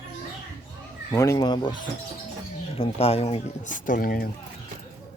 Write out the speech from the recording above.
Morning, mga boss. Meron tayong i-install ngayon.